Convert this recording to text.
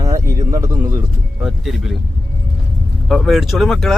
ഇരുന്നിടത്ത് നിന്ന് തീർത്തു ഒറ്റ ഇരിപ്പില്. മേടിച്ചോളി മക്കളെ.